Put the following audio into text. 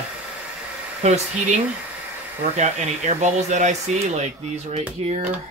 Post-heating, work out any air bubbles that I see, like these right here.